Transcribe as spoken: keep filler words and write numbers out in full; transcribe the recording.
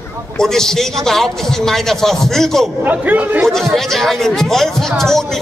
Und es steht überhaupt nicht in meiner Verfügung. Und ich werde einen Teufel tun, mich